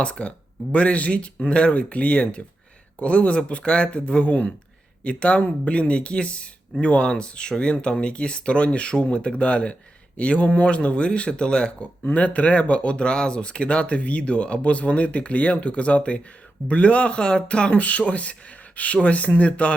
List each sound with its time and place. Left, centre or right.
0.0 s speech: left